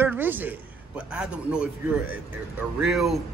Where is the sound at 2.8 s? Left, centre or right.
Centre.